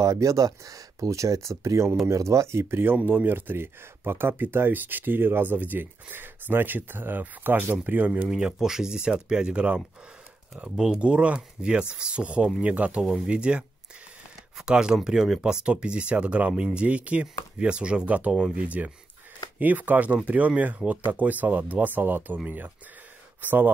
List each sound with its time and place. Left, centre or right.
0.2 s speech: right
3.0 s speech: right
8.5 s speech: centre
10.8 s speech: centre
18.3 s speech: centre
18.6 s speech: right
23.4 s speech: right